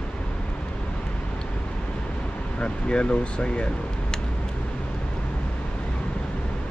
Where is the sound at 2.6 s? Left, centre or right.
Left.